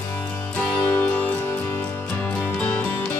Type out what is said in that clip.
(no speech)